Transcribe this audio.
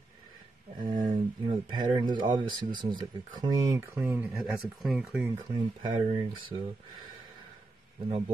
And you know the pattern. This obviously this one's like a clean, it has a clean, clean, clean patterning. So then I'll.